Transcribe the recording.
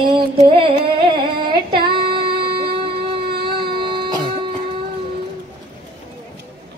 बेटा।